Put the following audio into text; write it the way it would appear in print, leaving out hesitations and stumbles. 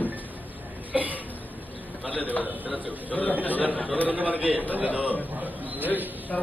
పర్లేదు, తినచ్చు. షుగర్ ఉంది మనకి, పర్లేదు.